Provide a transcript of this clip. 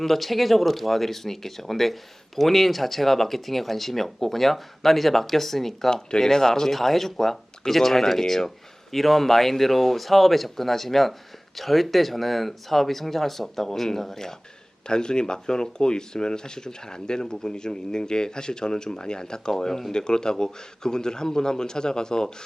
좀 더 체계적으로 도와드릴 수는 있겠죠. 근데 본인 자체가 마케팅에 관심이 없고 그냥 난 이제 맡겼으니까 되겠지? 얘네가 알아서 다 해줄 거야. 이제 잘 되겠지. 아니에요. 이런 마인드로 사업에 접근하시면 절대 저는 사업이 성장할 수 없다고 생각을 해요. 단순히 맡겨놓고 있으면 사실 좀 잘 안 되는 부분이 좀 있는 게 사실 저는 좀 많이 안타까워요. 근데 그렇다고 그분들 한 분 한 분 찾아가서.